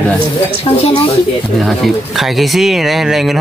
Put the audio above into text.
250,000. 50. ຂາຍ KC ໄດ້ເງິນ